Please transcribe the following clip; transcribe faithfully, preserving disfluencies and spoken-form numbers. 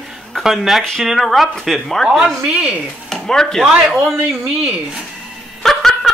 Connection interrupted, Marcus. On me! Marcus. Why only me?